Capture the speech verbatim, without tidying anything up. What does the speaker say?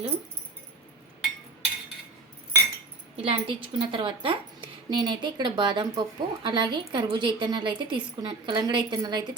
ఇలా అంటించుకున్న తర్వాత నేనైతే ఇక్కడ బాదం పప్పు అలాగే కర్బూజా విత్తనాలు అయితే తీసుకున్నాను, కలంగడ విత్తనాలు అయితే.